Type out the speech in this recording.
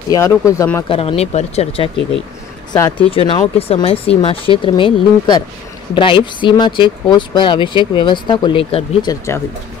हथियारों को जमा कराने पर चर्चा की गई। साथ ही चुनाव के समय सीमा क्षेत्र में लिंकर ड्राइव, सीमा चेक पोस्ट पर आवश्यक व्यवस्था को लेकर भी चर्चा हुई।